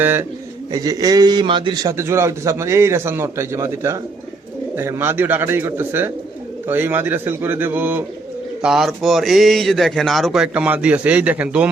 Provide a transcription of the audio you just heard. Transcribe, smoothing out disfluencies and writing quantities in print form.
এই যে এই মাদির সাথে জোড়া হইতেছে আপনার এই রেসার নটটা, এই যে মাদিটা দেখেন, মাদিও ডাকাডাকি করতেছে, তো এই মাদিটা সেল করে দেব। তারপর এই যে দেখেন আরো কয়েকটা মাদি আছে, এই দেখেন দম।